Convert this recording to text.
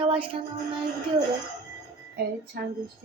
Yavaştan almaya gidiyorum. Evet, sen göster.